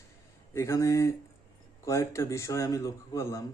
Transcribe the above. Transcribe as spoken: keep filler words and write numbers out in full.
এখানে কয়েকটা বিষয় আমি লক্ষ্য করলাম।